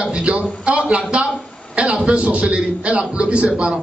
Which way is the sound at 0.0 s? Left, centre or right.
Right.